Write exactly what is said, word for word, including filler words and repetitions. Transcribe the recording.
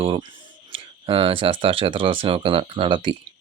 ശാസ്താ ക്ഷേത്ര ദർശനമൊക്കെ നടത്തി.